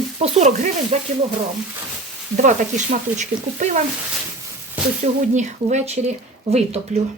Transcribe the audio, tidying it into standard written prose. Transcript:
По 40 гривень за кілограм. Два такі шматочки купила, то сьогодні ввечері витоплю.